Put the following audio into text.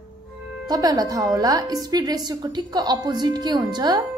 तपाईहरुलाई थाहा होला, स्पिड रेसियोको ठिक्क अपोजिट के हुन्छ?